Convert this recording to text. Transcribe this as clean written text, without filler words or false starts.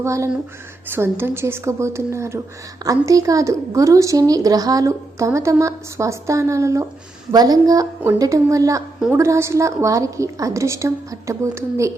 అనుభవాలను సొంతం చేసుకోబోతున్నారు. అంతేకాదు, గురు శని గ్రహాలు తమ తమ స్వస్థానాలలో బలంగా ఉండటం వల్ల మూడు రాశుల వారికి అదృష్టం పట్టబోతుంది.